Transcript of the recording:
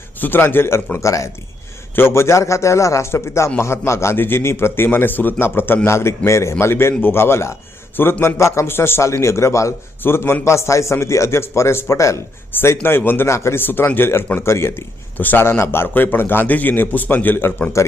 સૂત્રાંજલિ અર્પણ કરાઈ હતી. ચોક બજાર ખાતે આવેલા રાષ્ટ્રપિતા મહાત્મા ગાંધીજીની પ્રતિમાને સુરતના પ્રથમ નાગરિક મેયર હેમાલીબેન બોઘાવાલા, સુરત મનપા કમિશનર શાલિની અગ્રવાલ, સુરત મનપા સ્થાયી સમિતિ અધ્યક્ષ પરેશ પટેલ સહિતનાએ વંદના કરી સૂત્રાંજલિ અર્પણ કરી હતી. તો શાળાના બાળકોએ પણ ગાંધીજીને પુષ્પાંજલિ અર્પણ કરી.